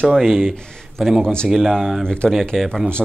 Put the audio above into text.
Y podemos conseguir la victoria que para nosotros.